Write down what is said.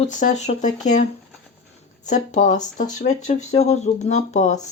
Це що таке? Це паста, швидше всього, зубна паста.